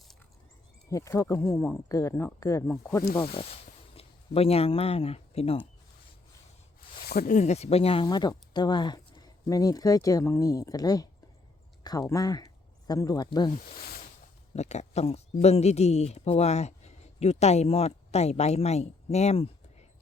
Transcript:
เห็ดเขาก็ฮู้หม่องเกิดเนาะ เกิดหม่องคนบ่แบบบ่ย่างมานะพี่น้อง คนอื่นก็สิบ่ย่างมาดอก แต่ว่าแม่นิดเคยเจอหม่องนี้ก็เลยเข้ามาสำรวจเบิ่ง แล้วก็ต้องเบิ่งดีๆ เพราะว่าอยู่ใต้มอสใต้ใบไม้แนม